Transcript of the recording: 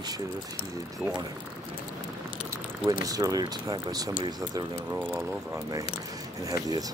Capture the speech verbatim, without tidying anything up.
Should have heeded the warning. Witnessed earlier tonight by somebody who thought they were gonna roll all over on me and had the